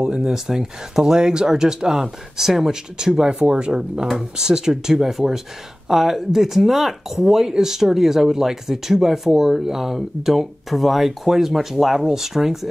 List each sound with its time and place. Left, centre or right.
0.1 s speech: centre